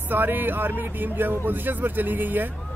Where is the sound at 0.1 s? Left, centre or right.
Right.